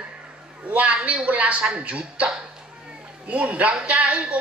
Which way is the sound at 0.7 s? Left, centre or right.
Right.